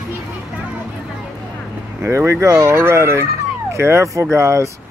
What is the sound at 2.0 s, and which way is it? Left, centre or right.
Fowl, right.